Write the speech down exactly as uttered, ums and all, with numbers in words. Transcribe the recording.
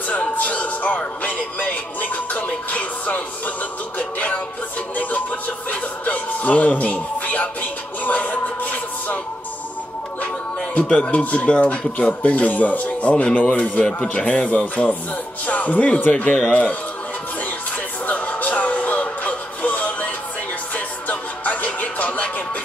Just are Minute Maid, nigga, come and get some. Put the duka down, pussy nigga, put your fist up. Uh-huh. V I P, we might have to kiss some. Put that duka down, put your fingers up. I don't even know what he said. Put your hands up, something. Just need to take care of that. Put bullets in your system. I can get caught lacking.